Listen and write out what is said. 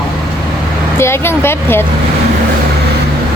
เจ๊ยังเผ็ดเผ็ด.